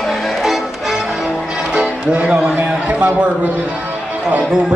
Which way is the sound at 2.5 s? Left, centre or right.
Right.